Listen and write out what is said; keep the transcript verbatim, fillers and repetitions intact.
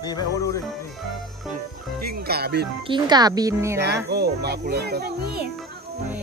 นี่แม่โอ้ดูดินี่ กิ้งก่าบิน กิ้งก่าบินนี่นะ โก้มาคุเลตัส นี่